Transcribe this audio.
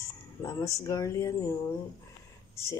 Mama's girl yan yun. Si